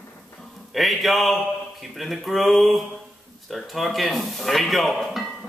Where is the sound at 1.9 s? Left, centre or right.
Centre.